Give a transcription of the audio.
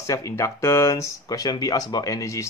Self-inductance. Question B asks about energy.